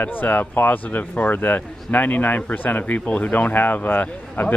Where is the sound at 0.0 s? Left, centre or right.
Left.